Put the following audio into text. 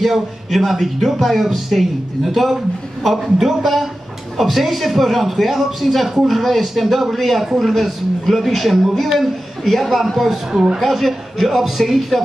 Że ma być dupa i obscenity. No to dupa, obscenicy w porządku. Ja w obscenicach kurwa jestem dobry, ja kurwa z Globiszem mówiłem i ja wam Polsku pokażę, że obscenity to